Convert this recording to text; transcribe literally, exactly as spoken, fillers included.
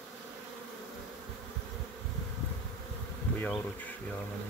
Bu yavru uçuş yağının.